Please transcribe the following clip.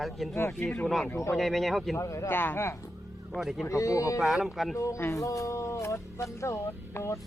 กินสู่พี่สู่น้องสู่พ่อใหญ่แม่ใหญ่เฮากิน จ้า ก็ได้กินข้าวปูข้าวปลานำกัน โลดบันโดดโดด